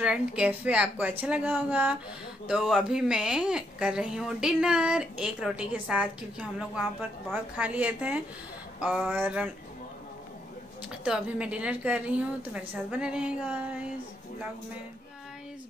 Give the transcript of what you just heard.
Restaurant cafe आपको अच्छा लगा होगा। तो अभी मैं कर रही हूँ डिनर एक रोटी के साथ, क्योंकि हम लोग वहाँ पर बहुत खा लिए थे। और तो अभी मैं डिनर कर रही हूँ, तो मेरे साथ बने रहेगा इस ब्लॉग में। गाइस।